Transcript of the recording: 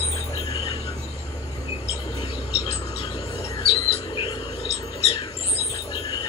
(no speech)